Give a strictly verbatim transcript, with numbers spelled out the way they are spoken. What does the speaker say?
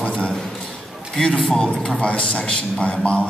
With a beautiful improvised section by Amali.